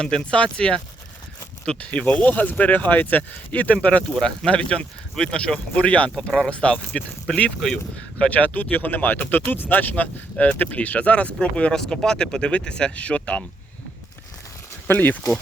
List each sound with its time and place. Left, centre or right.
0.0 s speech: centre
1.8 s speech: left
6.5 s speech: left
8.2 s speech: left
14.8 s speech: left